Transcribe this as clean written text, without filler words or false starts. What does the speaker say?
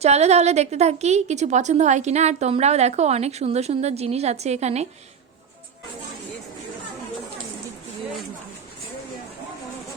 চলো তাহলে দেখতে থাকি কিছু পছন্দ হয় কিনা। আর তোমরাও দেখো, অনেক সুন্দর সুন্দর জিনিস আছে এখানে।